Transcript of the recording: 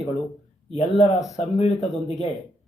ಎಲ್ಲರ ಸಮ್ಮಿಳಿತದೊಂದಿಗೆ.